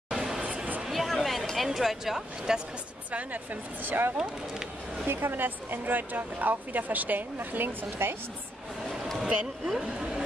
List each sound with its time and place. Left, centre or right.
0.8 s a sound: centre
1.7 s speech: centre
3.8 s speech: right
4.2 s speech: centre
5.0 s speech: right
9.2 s speech: centre